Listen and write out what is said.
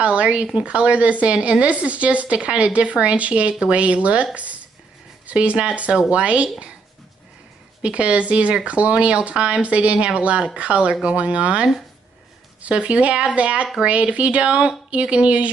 Color, you can color this in, and this is just to kind of differentiate the way he looks, so he's not so white, because these are colonial times, they didn't have a lot of color going on. So if you have that, great. If you don't, you can use